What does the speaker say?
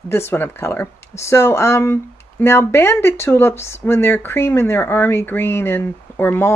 This one of color. So now banded tulips, when they're cream and they're army green and or